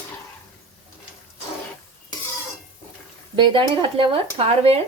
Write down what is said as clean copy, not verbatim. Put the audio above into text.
बेदाणे घातल्यावर फार वेळ